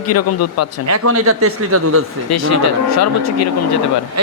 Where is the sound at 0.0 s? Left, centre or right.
Left.